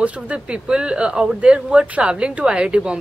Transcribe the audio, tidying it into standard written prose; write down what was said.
Most of the people out there who are traveling to IIT Bombay.